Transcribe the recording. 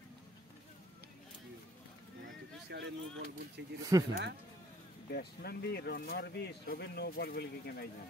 ସିଆଡ଼େ no ball ବୋଲଛେ ଯେ ପହଲା। ବ୍ୟାଟ୍ସମ୍ୟାନ୍ ବି, ରନର ବି, ସବେ ନୋ ବଲ୍ ବୋଲିକି କେନ୍ତା ହେଇଛନ୍।